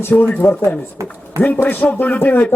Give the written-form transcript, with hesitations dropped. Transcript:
Чоловік в Артемівську. Він прийшов до людини, яка